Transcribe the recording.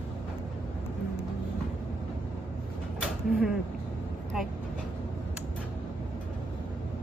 Hi.